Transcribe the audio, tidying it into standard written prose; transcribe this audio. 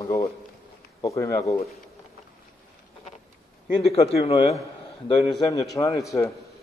O kojem ja govorim. Indikativno je da je ni zemlje članice